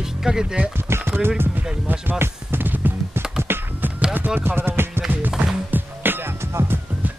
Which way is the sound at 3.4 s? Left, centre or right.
Right.